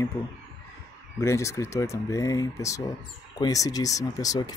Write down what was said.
Grande escritor também, pessoa conhecidíssima, pessoa que